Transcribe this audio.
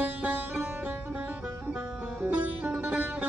(no speech)